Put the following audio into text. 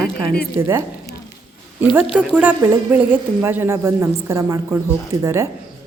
ಕಾಣಿಸ್ತಿದೆ. ಇವತ್ತು ಕೂಡ ಬೆಳಗ್ಗೆ ಬೆಳಗ್ಗೆ ತುಂಬ ಜನ ಬಂದು ನಮಸ್ಕಾರ ಮಾಡ್ಕೊಂಡು ಹೋಗ್ತಿದ್ದಾರೆ.